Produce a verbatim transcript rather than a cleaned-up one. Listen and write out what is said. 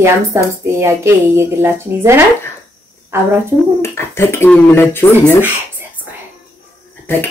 የአምስት አምስት ጥያቄ የግላችን ይዘናል። አብራችሁን ሁኑ። አታውቅኝ የምላችሁን ቢያንስ አታውቅኝ።